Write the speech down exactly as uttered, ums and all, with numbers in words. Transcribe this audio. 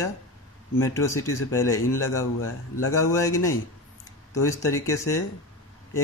Metro city से पहले इन लगा हुआ है, लगा हुआ है कि नहीं? तो इस तरीके से।